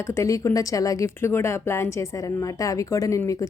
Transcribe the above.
నాకు తెలియకుండా చాలా గిఫ్ట్లు కూడా ప్లాన్ చేశారనమాట. అవి కూడా నేను మీకు